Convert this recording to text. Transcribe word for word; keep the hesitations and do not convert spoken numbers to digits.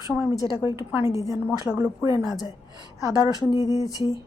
সময় আমি যেটা করি, একটু পানি দিই যেন মশলাগুলো পুড়ে না যায়। আদা রসুন দিয়ে দিয়েছি।